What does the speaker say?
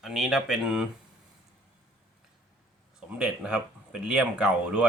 อันนี้นะเป็น สมเด็จนะครับ เป็นเลี่ยมเก่าด้วย